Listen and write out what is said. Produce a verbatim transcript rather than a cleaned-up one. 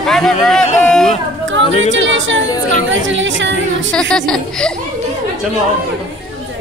Congratulations, congratulations. चलो आओ।